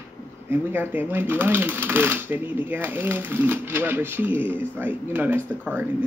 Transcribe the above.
And we got that Wendy Williams bitch that need to get her ass beat, whoever she is. Like, you know, that's the card in